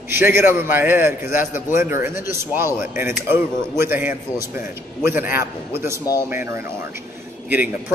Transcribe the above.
Shake it up in my head because that's the blender, and then just swallow it, and it's over with a handful of spinach, with an apple, with a small mandarin orange. Getting the